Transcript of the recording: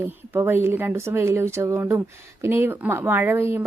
ഇപ്പോൾ വെയിൽ 2 ദിവസം വെയിൽ ഒഴിച്ചതുകൊണ്ടും പിന്നെ ഈ മഴ പെയ്യുമ്പോൾ.